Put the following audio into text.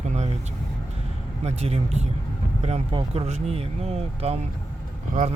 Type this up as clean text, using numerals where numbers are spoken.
Навіть на Теремки. Прям по окружній, ну там гарно.